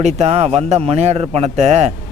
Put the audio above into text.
இப்படித்தான் வந்த money order பணத்தை.